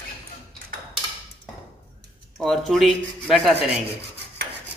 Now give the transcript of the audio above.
और चूड़ी बैठाते रहेंगे।